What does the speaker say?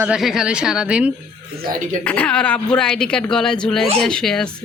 দেখে খালি সারাদিন। আর আব্বুর আইডি কার্ড গলায় ঝুলাই দিয়ে শুয়ে আছে।